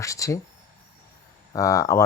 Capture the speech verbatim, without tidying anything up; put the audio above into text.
আসছি। আবার।